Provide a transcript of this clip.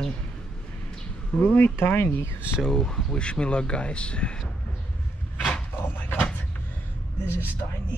Really tiny, so wish me luck, guys. Oh my god, this is tiny.